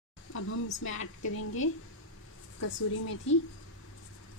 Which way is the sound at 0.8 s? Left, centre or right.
Left.